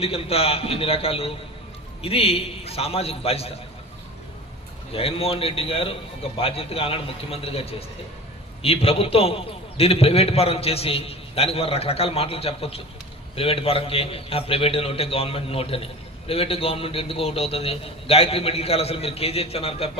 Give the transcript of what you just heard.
ఎందుకు ఇన్ని రకాలు? ఇది సామాజిక బాధ్యత. జగన్మోహన్ రెడ్డి గారు ఒక బాధ్యతగా ఆనాడు ముఖ్యమంత్రిగా చేస్తే ఈ ప్రభుత్వం దీన్ని ప్రైవేట్ పరం చేసి దానికి వారు రకరకాల మాటలు చెప్పొచ్చు. ప్రైవేట్ పరంకి ప్రైవేట్ నోటే గవర్నమెంట్ నోట్ అని. ప్రైవేట్ గవర్నమెంట్ ఎందుకు ఒకటి అవుతుంది? గాయత్రి మెడికల్ కాలేజ్ అసలు మీరు కేజీహెచ్ అన్నారు తప్ప.